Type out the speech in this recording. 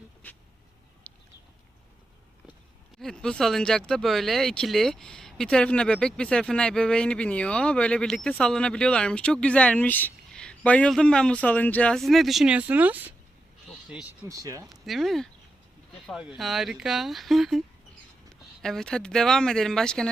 Evet, bu salıncakta böyle ikili, bir tarafına bebek, bir tarafına ebeveyni biniyor. Böyle birlikte sallanabiliyorlarmış. Çok güzelmiş. Bayıldım ben bu salıncağa. Siz ne düşünüyorsunuz? Çok değişikmiş ya. Değil mi? İlk defa görüyorum. Harika. Evet, hadi devam edelim. Başka